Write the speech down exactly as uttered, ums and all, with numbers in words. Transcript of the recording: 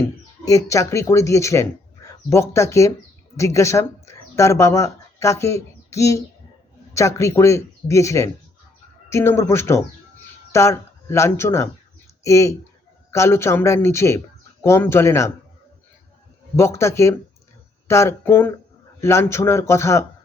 এক চাকরি করে দিয়েছিলেন। বক্তাকে জিজ্ঞাসা, তার বাবা কাকে কি চাকরি করে দিয়েছিলেন? তিন নম্বর প্রশ্ন, তার লাঞ্ছনা এ কালো চামড়ার নিচে কম জ্বলে না। বক্তাকে তার কোন লাঞ্ছনার কথা?